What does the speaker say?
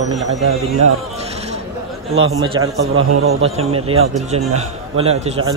ومن عذاب النار. اللهم اجعل قبره روضة من رياض الجنة ولا تجعل.